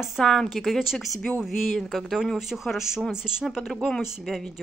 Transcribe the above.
Осанки, когда человек в себе уверен, когда у него все хорошо, он совершенно по-другому себя ведет.